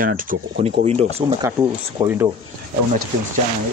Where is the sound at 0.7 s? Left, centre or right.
Right.